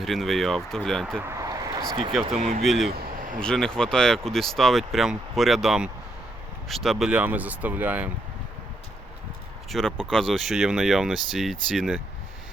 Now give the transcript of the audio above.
Greenway Auto, гляньте, скільки автомобілів вже не вистачає куди ставити, прямо по рядам штабелями заставляємо. Вчора показував, що є в наявності, і ціни.